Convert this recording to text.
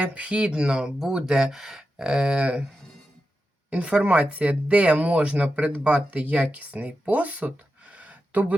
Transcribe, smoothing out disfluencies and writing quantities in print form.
Необхідно буде інформація, де можна придбати якісний посуд, то, будь